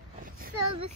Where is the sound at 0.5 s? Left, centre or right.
Right.